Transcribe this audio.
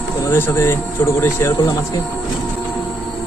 তোমাদের সাথে ছোট করে শেয়ার করলাম আজকে।